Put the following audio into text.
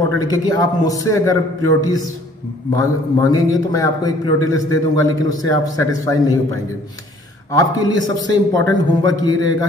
Important है, क्योंकि आप मुझसे अगर प्रायोरिटीज मांगेंगे तो मैं आपको एक प्रायोरिटी लिस्ट दे दूंगा, लेकिन उससे आप सेटिस्फाई नहीं हो पाएंगे। आपके लिए सबसे इंपॉर्टेंट होमवर्क ये रहेगा।